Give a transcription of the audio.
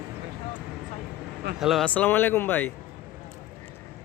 Hello, আসসালামু আলাইকুম ভাই।